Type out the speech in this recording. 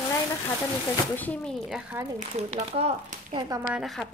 แรกนะคะจะมีเป็นสกุชชี่มินินะคะ1ชุด แล้วก็อย่างต่อมานะคะ